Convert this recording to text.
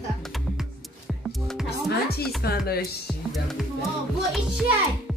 Исфанд чи исфандаш? Бо ичай.